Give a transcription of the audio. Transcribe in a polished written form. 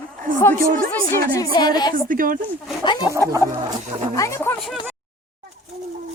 Kızdı gördün mü Sare? Sare kızdı gördün mü? Anne komşumuzun.